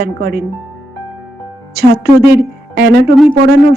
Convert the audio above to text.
করেন। ছাত্রদের অ্যানাটমি পড়ানোর।